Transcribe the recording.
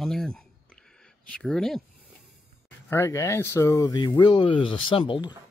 On there and screw it in. All right, guys, so the wheel is assembled.